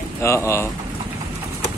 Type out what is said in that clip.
Oo.